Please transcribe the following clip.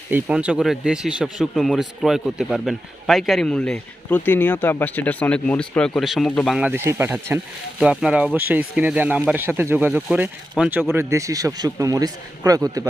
এই পঞ্চগড়ের দেশি সব শুকনো মরিচ ক্রয় করতে পারবেন পাইকারি মূল্যে। প্রতিনিয়ত আব্বাস ট্রেডার্স অনেক মরিচ ক্রয় করে সমগ্র বাংলাদেশেই পাঠাচ্ছেন। তো আপনারা অবশ্যই স্ক্রিনে দেওয়া নাম্বারের সাথে যোগাযোগ করে পঞ্চগড়ের দেশি সব শুকনো মরিচ ক্রয় করতে পারবেন।